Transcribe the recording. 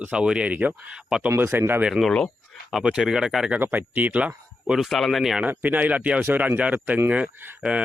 സൗകര്യമായിരിക്കും. 19 സെൻറ്റാണ് വരുന്നുള്ളൂ. അപ്പോൾ ചെറുകിടക്കാർക്കൊക്കെ പറ്റിയിട്ടുള്ള ഒരു സ്ഥലം തന്നെയാണ്. പിന്നെ അതിൽ അത്യാവശ്യം ഒരു 5-6 തെങ്ങ്,